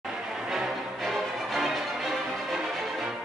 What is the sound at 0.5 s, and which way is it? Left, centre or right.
Music, centre.